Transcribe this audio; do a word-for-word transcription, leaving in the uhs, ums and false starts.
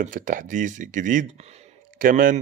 في التحديث الجديد. كمان.